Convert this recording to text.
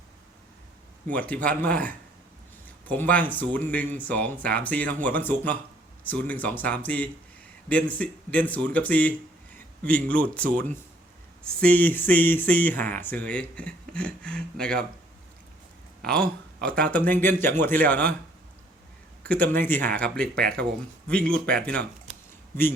งวดที่ผ่านมา ผมว่าง 0 1 2 3 4เนาะงวดวันศุกร์เนาะ0 1 2 3 4 เด่นเด่น0กับ4วิ่งลูด0 4 4 4 5เสย นะครับ เอาตามตำแหน่งเด่นจากงวดที่แล้วเนาะ คือตำแหน่งที่5ครับเลข8ครับผมวิ่งลูด8พี่น้อง วิ่ง